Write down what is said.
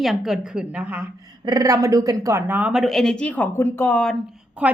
หยังเกิดขึ้นนะคะ เรามาดูกันก่อนเนาะ มาดู energy ของคุณก่อน ค่อย